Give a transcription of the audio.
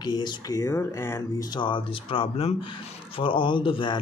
K square, and we solve this problem for all the values.